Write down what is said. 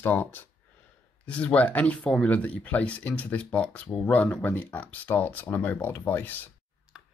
Start. This is where any formula that you place into this box will run when the app starts on a mobile device.